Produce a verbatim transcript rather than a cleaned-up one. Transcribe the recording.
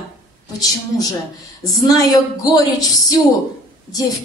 Почему же, зная горечь всю, девки